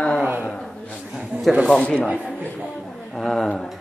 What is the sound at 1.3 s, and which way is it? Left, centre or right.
Speech, right.